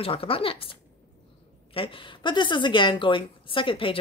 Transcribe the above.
Talk about next. Okay, but this is again going second page.